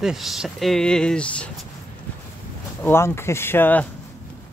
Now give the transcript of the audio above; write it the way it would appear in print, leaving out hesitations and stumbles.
This is Lancashire.